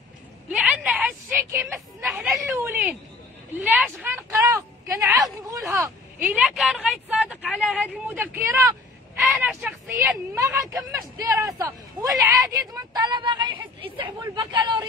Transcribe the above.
لأن هادشي كيمسنا حنا الأولين. لاش غنقرا؟ كنعاود نقولها، الا كان غيتصادق على هاد المذكرة أنا شخصيا ما غنكملش الدراسة، والعديد من الطلبة غيسحبوا البكالوريا.